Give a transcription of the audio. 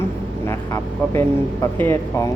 นะครับ ก็เป็นประเภทของ